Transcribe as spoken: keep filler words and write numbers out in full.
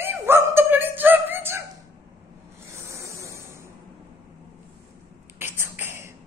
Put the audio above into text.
We won the bloody championship. It's okay.